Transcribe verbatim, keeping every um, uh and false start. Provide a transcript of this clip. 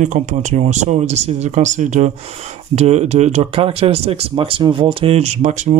Component you want. So this is, you can see the the the, the characteristics, maximum voltage, maximum.